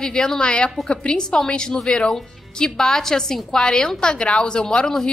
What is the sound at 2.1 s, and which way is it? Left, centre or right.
A woman's voice, centre.